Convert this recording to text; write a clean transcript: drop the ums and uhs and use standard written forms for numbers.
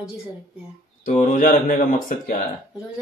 मर्जी से रखते हैं। तो रोज़ा रखने का मकसद क्या है? रोज़ा।